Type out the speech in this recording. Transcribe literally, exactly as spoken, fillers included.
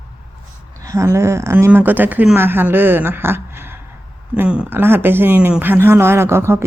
ฮัลเลอร์อันนี้มันก็จะขึ้นมาฮัลเลอร์นะคะ หนึ่งรหัสไปรษณีย์หนึ่งพันห้าร้อยแล้วก็เข้าไป